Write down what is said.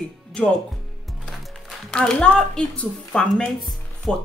Jug. Allow it to ferment for